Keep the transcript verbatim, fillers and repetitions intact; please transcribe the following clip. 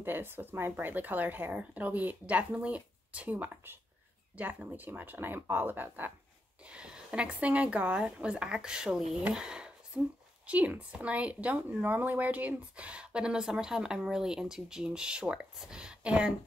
This with my brightly colored hair. It'll be definitely too much. Definitely too much, and I am all about that. The next thing I got was actually some jeans, and I don't normally wear jeans, but in the summertime I'm really into jean shorts. And